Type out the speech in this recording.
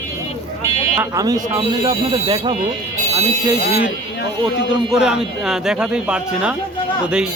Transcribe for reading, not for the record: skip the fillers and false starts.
আমি সামনে যে আপনাদের দেখাবো, আমি সেই ভিড় অতিক্রম করে আমি দেখাতেই পারছি না। তো।